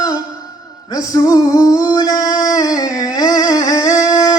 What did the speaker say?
റസൂലേ.